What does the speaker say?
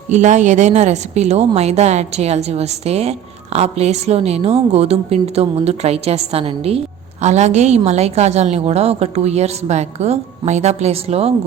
ఇలా ఏదైనా రెసిపీలో మైదా యాడ్ చేయాల్సి వస్తే ఆ ప్లేస్లో నేను గోధుమ పిండితో ముందు ట్రై చేస్తానండి. అలాగే ఈ మలై కాజాల్ని కూడా ఒక 2 years back మైదా ప్లేస్లో